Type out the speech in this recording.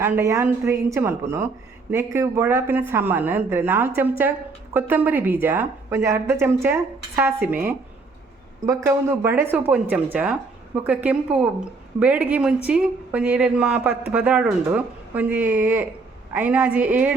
And ಯಾನ್ ಇಂಚ ಮಲ್ಪುನು. ನೆಕ್ಕ್ ಬೋಡಾಪಿನ ಸಾಮಾನು ಅಂದರೆ 4 ಚಮಚ ಕೊತ್ತಂಬರಿ ಬೀಜ, ಒಂಜಿ ಅರ್ಧ ಚಮಚ ಸಾಸಿಮೆ, ಬೊಕ್ಕ ಒಂದು ಬಡೆ ಸೊಪ್ಪು 1 ಚಮಚ, ಬೊಕ್ಕ ಕೆಂಪು ಬೇಡಿಗೆ ಮುಂಚಿ ಒಂಜಿ 7 10 12 ಉಂಡು, ಒಂಜಿ 5 7.